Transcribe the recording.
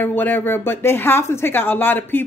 Whatever. But they have to take out a lot of people.